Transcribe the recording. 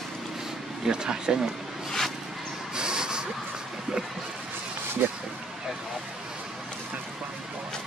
យកថាចេញយក។